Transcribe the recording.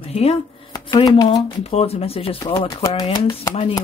Here, three more important messages for all Aquarians: money,